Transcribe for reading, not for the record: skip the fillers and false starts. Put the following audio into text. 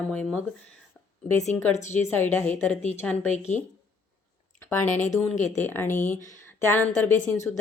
त्यामुळे मग बेसिंगकडची जी साईड आहे तर ती छानपैकी पाण्याने धुवून घेते आणि त्यानंतर बेसिनसुद्धा.